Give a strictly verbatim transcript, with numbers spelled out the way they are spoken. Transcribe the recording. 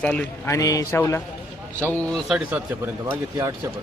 चालू आहे. आणि शाहूला? शाहू साडेसातशे पर्यंत मागितली, आठशे पर्यंत.